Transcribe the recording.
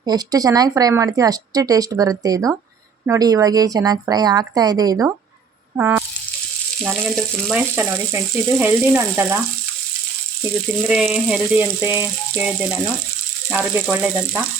ಎಷ್ಟು ಚೆನ್ನಾಗಿ ಫ್ರೈ ಮಾಡ್ತೀವಿ ಅಷ್ಟು ಟೇಸ್ಟ್ ಬರುತ್ತೆ ಇದು. ನೋಡಿ, ಇವಾಗ ಚೆನ್ನಾಗಿ ಫ್ರೈ ಆಗ್ತಾ ಇದೆ ಇದು. ನನಗಂತೂ ತುಂಬ ಇಷ್ಟ ನೋಡಿ ಫ್ರೆಂಡ್ಸ್. ಇದು ಹೆಲ್ದಿನೂ ಅಂತಲ್ಲ, ಇದು ತಿಂದರೆ ಹೆಲ್ದಿ ಅಂತೆ ಕೇಳಿದ್ದೆ ನಾನು, ಆರೋಗ್ಯಕ್ಕೆ ಒಳ್ಳೇದಂತ.